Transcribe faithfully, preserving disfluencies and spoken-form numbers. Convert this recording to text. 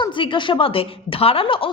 জিজ্ঞাসাবাদে ধারালো।